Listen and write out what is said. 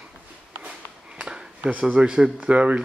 Yes, as I said, I will.